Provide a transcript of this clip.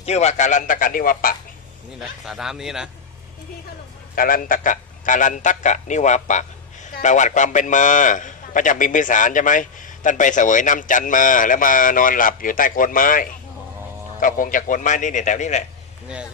ชื่อว่ากาลันตกะนิวาปะ นี่นะสระน้ำนี้นะ กาลันตกะนิวาปะ ประวัติความเป็นมา พระเจ้าพิมพิสารใช่ไหมท่านไปเสวยน้ำจันทร์มา แล้วมานอนหลับอยู่ใต้โคนไม้ ก็คงจะโคนไม้นี่เนี่ยแถวนี้แหละ เนี่ย